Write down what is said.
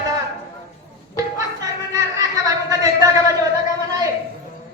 ओ सरमना राखा बाबू का देखता का बाजू होता का मनाय.